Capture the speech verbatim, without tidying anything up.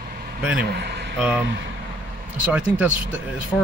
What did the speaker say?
But anyway, um, so I think that's as far.